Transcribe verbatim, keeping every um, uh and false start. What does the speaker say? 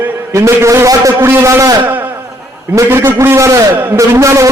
இன்னைக்கு வழிகாட்டக்கூடியதான, இன்னைக்கு இருக்கக்கூடியதான இந்த விஞ்ஞான.